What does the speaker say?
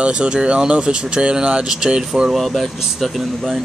Soldier. I don't know if it's for trade or not. I just traded for it a while back. Just stuck it in the binder.